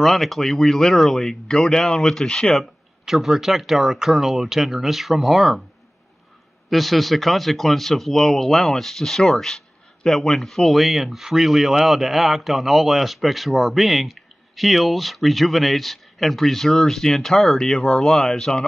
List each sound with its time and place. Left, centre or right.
0.0 s speech: centre
2.5 s speech: centre
6.7 s speech: centre